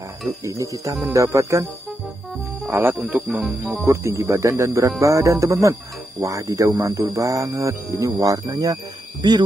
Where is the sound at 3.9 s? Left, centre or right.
Right.